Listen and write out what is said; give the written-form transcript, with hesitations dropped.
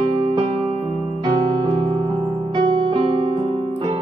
(no speech)